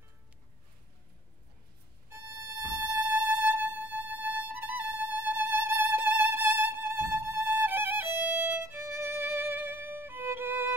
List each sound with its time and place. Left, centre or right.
2.0 s music: right
7.4 s violin: right